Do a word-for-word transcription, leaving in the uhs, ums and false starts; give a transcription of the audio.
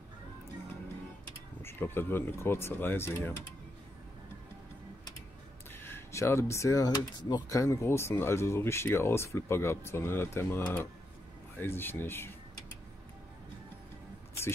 Ich glaube, das wird eine kurze Reise hier. Ich hatte bisher halt noch keine großen, also so richtige Ausflipper gehabt, sondern hat der mal, weiß ich nicht, zig.